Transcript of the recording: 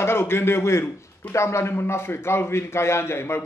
Agala okugenda ebweru, tutambula ne munnaffe Calvin Kayanja.